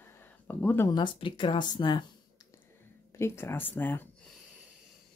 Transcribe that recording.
Погода у нас прекрасная. Прекрасная.